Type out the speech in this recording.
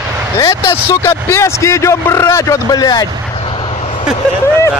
Это, сука, пески идем брать, вот, блядь. Это да.